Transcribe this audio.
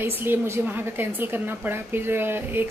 इसलिए मुझे वहाँ का कैंसिल करना पड़ा। फिर एक